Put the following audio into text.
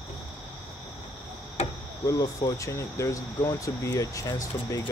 Wheel of Fortune, there's going to be a chance for big.